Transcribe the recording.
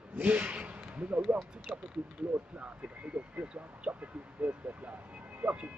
Yeah. Mi nuh ramp fi chop up him bloodclaat, yuh know. Mi just go so and chop up him bumboclaat. Watch him.